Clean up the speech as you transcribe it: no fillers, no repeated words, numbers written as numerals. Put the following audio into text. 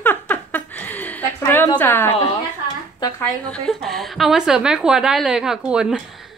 เริ่มจาก ตะไคร้ก็ไปขอ เอามาเสิร์ฟแม่ครัวได้เลยค่ะคุณ